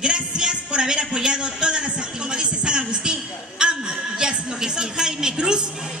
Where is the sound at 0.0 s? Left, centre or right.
Right.